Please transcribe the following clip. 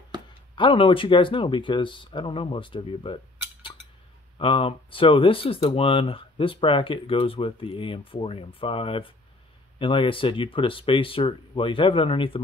I don't know what you guys know because I don't know most of you, but so this is the one, this bracket goes with the AM4, AM5. And like I said, you'd put a spacer, well, you'd have it underneath the